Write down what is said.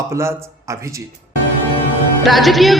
आपलाच अभिजित. राजकीय.